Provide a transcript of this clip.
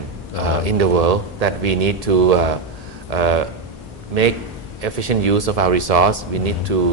in the world that we need to make efficient use of our resource. We need to